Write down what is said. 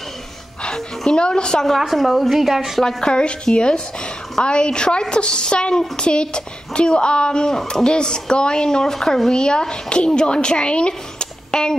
You know the sunglass emoji that's like cursed? Yes. I tried to send it to this guy in North Korea, Kim Jong Chain, and